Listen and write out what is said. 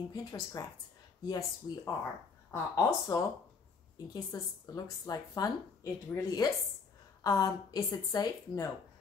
Pinterest crafts? Yes, we are. Also, in case this looks like fun, it really is. Is it safe? No.